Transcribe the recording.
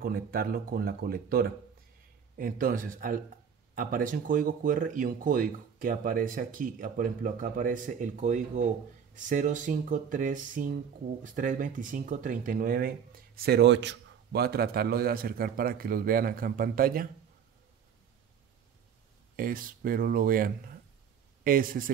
Conectarlo con la colectora. Entonces, aparece un código QR y un código que aparece aquí. Por ejemplo, acá aparece el código 05353253908. Voy a tratarlo de acercar para que los vean acá en pantalla. Espero lo vean. Ese es